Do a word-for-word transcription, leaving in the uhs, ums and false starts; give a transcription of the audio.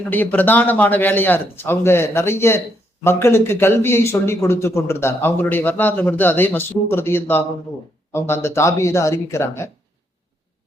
பிரதானமான வேலையா இருந்துச்சு. அவங்க நிறைய மக்களுக்கு கல்வியை சொல்லி கொடுத்து கொண்டிருந்தாங்க. அவங்களுடைய வரலாறுல வந்து அதே மஸ்ரூக் ரலியல்லாஹு அன்ஹு அவங்க அந்த தாபியை தான் அறிவிக்கிறாங்க.